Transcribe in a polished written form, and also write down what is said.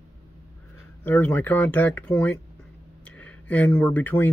There's my contact point, and we're between